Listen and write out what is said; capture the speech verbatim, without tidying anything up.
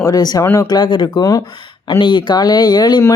ஒரு செவன் ஓ கிளாக் இருக்கும். அன்றைக்கி காலையில் ஏர்லி.